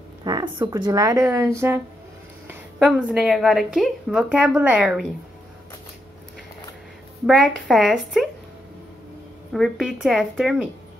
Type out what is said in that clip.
Tá? Suco de laranja. Vamos ler agora aqui? Vocabulary. Breakfast. Repeat after me.